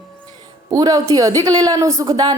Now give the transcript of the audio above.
પૂરવથી અધિક લીલાનું સુખદાન.